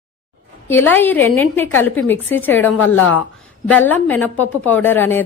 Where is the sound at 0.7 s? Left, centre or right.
Centre.